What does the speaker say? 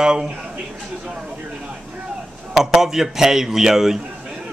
Above your pay grade.